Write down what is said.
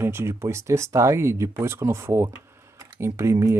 Gente depois testar e depois quando for imprimir.